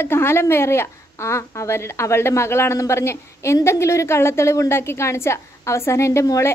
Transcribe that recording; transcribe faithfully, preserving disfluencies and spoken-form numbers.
കാലം വേറെയാ. ആ അവർ അവളുടെ മകളാണെന്നും പറഞ്ഞ് എന്തെങ്കിലും ഒരു കള്ളത്തെളിവുണ്ടാക്കി കാണിച്ച അവസാനം എൻ്റെ മോളെ.